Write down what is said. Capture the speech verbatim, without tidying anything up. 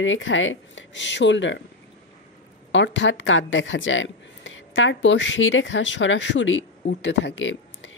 রেখায় শোল্ডার অর্থাৎ কাঁধ দেখা যায়। তারপর সেই রেখা সরাসরি উঠতে থাকে।